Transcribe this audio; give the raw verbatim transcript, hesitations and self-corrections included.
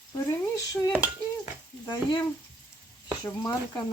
Перемішуємо і даємо, щоб манка.